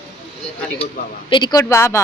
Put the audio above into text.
Petticoat Baba.